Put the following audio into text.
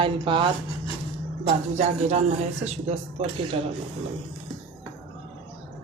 ডাল ভাত ভাজি যা আগে রান্না হয়েছে, শুধু তরকারিটা রান্না করলাম।